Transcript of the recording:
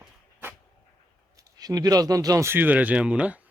Şimdi birazdan can suyu vereceğim buna.